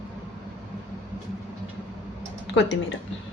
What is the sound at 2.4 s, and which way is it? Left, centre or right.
Speech, left.